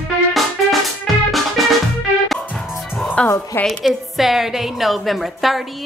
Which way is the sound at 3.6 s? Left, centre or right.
Centre.